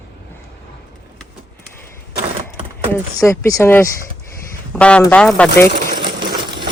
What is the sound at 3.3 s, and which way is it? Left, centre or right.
Speech, centre.